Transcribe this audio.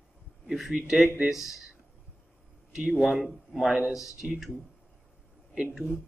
If we take this T1 minus T2 into